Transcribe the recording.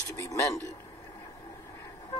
To be mended.